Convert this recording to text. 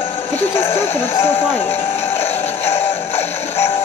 But you just took it, I'm still fighting.